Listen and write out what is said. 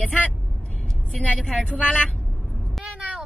野餐。现在就开始出发啦！现在呢，我。